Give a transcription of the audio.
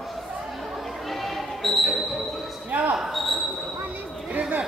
Смяна! Гризне!